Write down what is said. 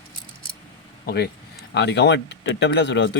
Okay အာဒီကောင်က tablet ဆိုတော့သူ့